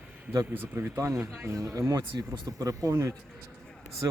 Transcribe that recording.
Дякую за привітання. Емоції просто переповнюють. Сил.